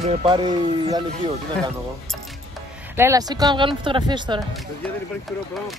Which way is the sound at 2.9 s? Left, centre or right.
Centre.